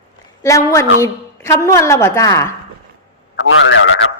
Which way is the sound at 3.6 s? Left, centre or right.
Left.